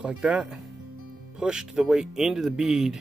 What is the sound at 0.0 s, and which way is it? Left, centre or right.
Speech, centre.